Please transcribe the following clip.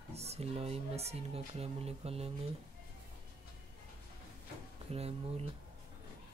सिलाई मशीन का क्रय मूल्य निकालेंगे। क्रय मूल्य।